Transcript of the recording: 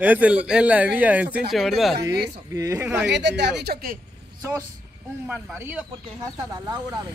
Es la de Villa del Cincho, ¿verdad? Sí, bien. La gente te ha dicho que sos un mal marido porque dejaste a la Laura.